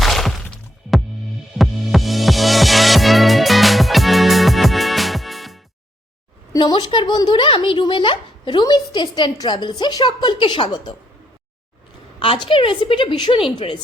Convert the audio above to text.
নমস্কার বন্ধুরা, আমি রুমেলা, রুমিস টেস্ট অ্যান্ড ট্রাভেলসে সকলকে স্বাগত। আজকের রেসিপিটা ভীষণ ইন্টারেস্টিং।